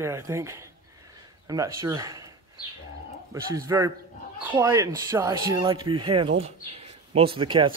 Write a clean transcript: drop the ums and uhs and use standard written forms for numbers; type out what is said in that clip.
I think. I'm not sure. But she's very quiet and shy. She didn't like to be handled. Most of the cats.